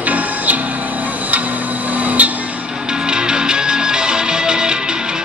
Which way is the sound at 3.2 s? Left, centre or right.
Centre.